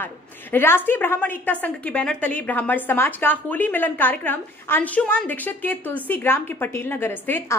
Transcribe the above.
राष्ट्रीय ब्राह्मण एकता संघ के बैनर तले ब्राह्मण समाज का होली मिलन कार्यक्रम अंशुमान दीक्षित के तुलसी ग्राम के पटेल नगर स्थित।